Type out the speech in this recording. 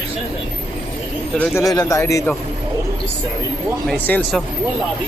Tuloy-tuloy lang tayo dito. May sales oh.